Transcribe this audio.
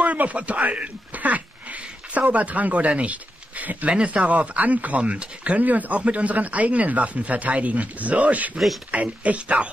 Römer verteilen. Ha, Zaubertrank oder nicht. Wenn es darauf ankommt, können wir uns auch mit unseren eigenen Waffen verteidigen. So spricht ein echter